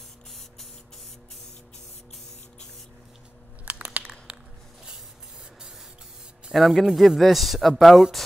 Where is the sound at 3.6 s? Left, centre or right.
Right.